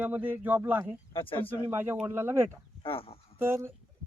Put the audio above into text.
पुण्यामध्ये जॉबला आहे, पण तुम्ही माझ्या वडिलाला भेटा. हा हा तर.